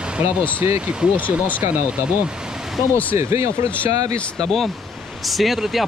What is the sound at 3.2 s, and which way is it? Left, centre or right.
Speech, right.